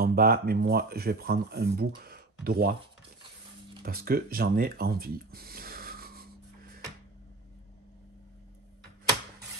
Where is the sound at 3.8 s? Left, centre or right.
Right.